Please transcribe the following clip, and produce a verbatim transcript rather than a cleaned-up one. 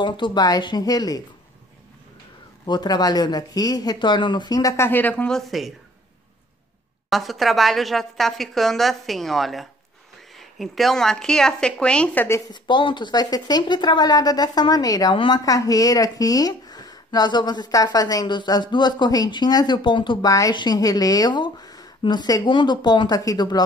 Ponto baixo em relevo. Vou trabalhando aqui, retorno no fim da carreira com vocês. Nosso trabalho já está ficando assim, olha. Então, aqui a sequência desses pontos vai ser sempre trabalhada dessa maneira. Uma carreira aqui, nós vamos estar fazendo as duas correntinhas e o ponto baixo em relevo. No segundo ponto aqui do bloco.